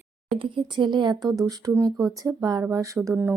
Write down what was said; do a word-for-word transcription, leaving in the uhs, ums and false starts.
এদিকে ছেলে এত দুষ্টুমি করছে, বারবার শুধু।